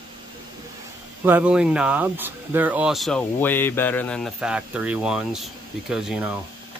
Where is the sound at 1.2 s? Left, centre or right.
Centre.